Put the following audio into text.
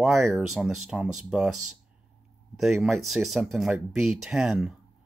Wires on this Thomas bus, they might say something like B10.